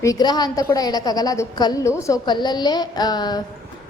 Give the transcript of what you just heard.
ವಿಗ್ರಹ ಅಂತ ಕೂಡ ಹೇಳೋಕ್ಕಾಗಲ್ಲ, ಅದು ಕಲ್ಲು. ಸೊ ಕಲ್ಲಲ್ಲೇ.